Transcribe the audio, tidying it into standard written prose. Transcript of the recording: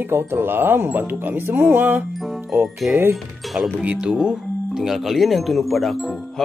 Kau telah membantu kami semua. Oke, kalau begitu tinggal kalian yang tunduk padaku.